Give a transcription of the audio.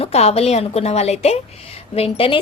కావాలి అనుకున్న వాళ్ళైతే వెంటనే.